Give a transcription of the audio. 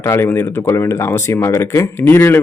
கற்றாழை வந்து எடுத்துக்கொள்ள வேண்டியது அவசியமாக இருக்குது. நீரிழிவு.